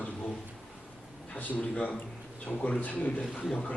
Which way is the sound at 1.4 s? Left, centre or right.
Left.